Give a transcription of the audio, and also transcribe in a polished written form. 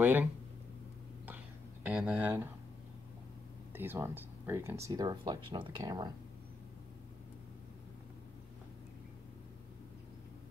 Waiting. And then these ones where you can see the reflection of the camera.